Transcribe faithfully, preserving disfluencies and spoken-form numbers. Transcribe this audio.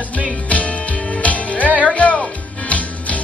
Me. Yeah, here we go.